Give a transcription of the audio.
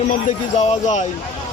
মধ্যে কি যাওয়া যায়?